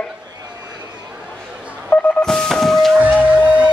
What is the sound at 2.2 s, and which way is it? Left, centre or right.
Music, centre.